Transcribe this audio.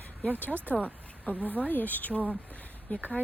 Як часто буває, що якась